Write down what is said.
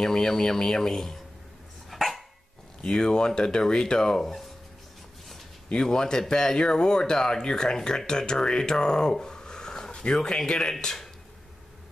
Yummy, yummy, yummy, yummy. You want a Dorito. You want it bad. You're a war dog. You can get the Dorito. You can get it.